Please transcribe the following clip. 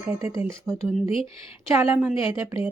అయితే తెలిసిపోతుంది. చాలామంది అయితే ప్రేరణ.